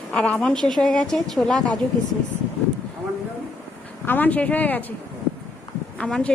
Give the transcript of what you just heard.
আর আমান শেষ হয়ে গেছে, ছোলা, কাজু, কিশমিশ। আমান শেষ হয়ে গেছে, আমান শেষ।